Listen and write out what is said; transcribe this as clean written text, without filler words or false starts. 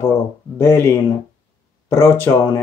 Belin, Procione.